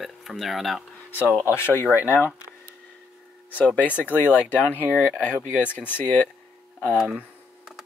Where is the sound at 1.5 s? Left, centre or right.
Left.